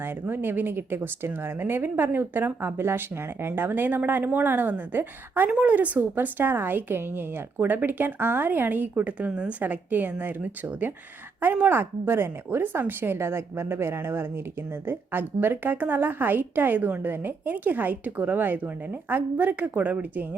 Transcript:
ആയിരുന്നു നെവിന് കിട്ടിയ ക്വസ്റ്റ്യൻ എന്ന് പറയുന്നത്. നെവിൻ പറഞ്ഞ ഉത്തരം അഭിലാഷിനാണ്. രണ്ടാമതായി നമ്മുടെ അനുമോളാണ് വന്നത്. അനുമോൾ ഒരു സൂപ്പർ സ്റ്റാർ ആയി കഴിഞ്ഞ് കഴിഞ്ഞാൽ കുട പിടിക്കാൻ ആരെയാണ് ഈ കൂട്ടത്തിൽ നിന്ന് സെലക്ട് ചെയ്യുന്നതായിരുന്നു ചോദ്യം. അനുമോൾ അക്ബർ തന്നെ, ഒരു സംശയമില്ലാതെ അക്ബറിന്റെ പേരാണ് പറഞ്ഞിരിക്കുന്നത്. അക്ബർക്കാക്ക് നല്ല ഹൈറ്റ് ആയതുകൊണ്ട് തന്നെ, എനിക്ക് ഹൈറ്റ് കുറവായതുകൊണ്ട് തന്നെ അക്ബർക്ക് കുട പിടിച്ചു കഴിഞ്ഞാൽ